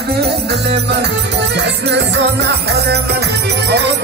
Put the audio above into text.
Dilê min kes nizane halê min.